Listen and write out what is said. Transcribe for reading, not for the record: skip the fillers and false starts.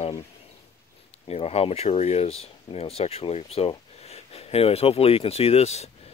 You know, how mature he is, you know, sexually. So anyways, hopefully you can see this.